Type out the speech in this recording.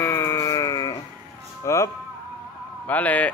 Hop. Balik.